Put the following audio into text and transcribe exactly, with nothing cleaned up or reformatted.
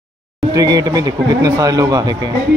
Entry gate में देखो कितने सारे लोग आ रहे हैं।